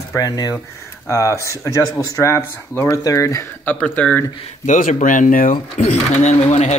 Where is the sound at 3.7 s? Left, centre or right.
Centre.